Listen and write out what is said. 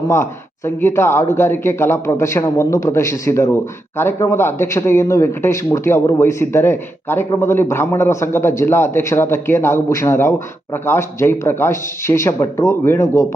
ತಮ್ಮ ಸಂಗೀತ, ಹಾಡುಗಾರಿಕೆ ಕಲಾ ಪ್ರದರ್ಶನವನ್ನು ಪ್ರದರ್ಶಿಸಿದರು. ಕಾರ್ಯಕ್ರಮದ ಅಧ್ಯಕ್ಷತೆಯನ್ನು ವೆಂಕಟೇಶ್ ಮೂರ್ತಿ ಅವರು ವಹಿಸಿದ್ದರೆ, ಕಾರ್ಯಕ್ರಮದಲ್ಲಿ ಬ್ರಾಹ್ಮಣರ ಸಂಘದ ಜಿಲ್ಲಾ ಅಧ್ಯಕ್ಷರಾದ ಕೆ. ನಾಗಭೂಷಣರಾವ್, ಪ್ರಕಾಶ್, ಜಯಪ್ರಕಾಶ್, ಶೇಷಭಟ್ರು, ವೇಣುಗೋಪಾಲ್.